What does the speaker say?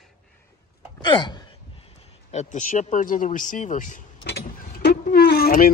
At the shippers or the receivers. I mean,